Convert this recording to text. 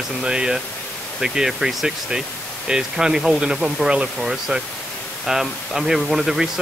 And the Gear 360 is kindly holding an umbrella for us. So I'm here with one of the